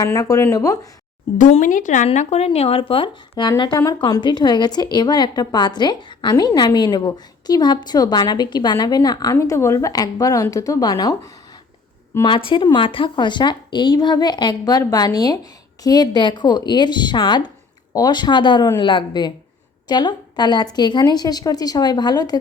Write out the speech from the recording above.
রান্না করে নেব। 2 মিনিট রান্না করে নেওয়ার পর রান্নাটা আমার কমপ্লিট হয়ে গেছে। এবার একটা পাত্রে আমি নামিয়ে নেব। কি ভাবছো, বানাবে কি বানাবে না? আমি তো বলবো একবার অন্তত বানাও। মাছের মাথা কষা এইভাবে একবার বানিয়ে খেয়ে দেখো, এর স্বাদ অসাধারণ লাগবে। চলো তাহলে আজকে এখানেই শেষ করছি। সবাই ভালো থেকো।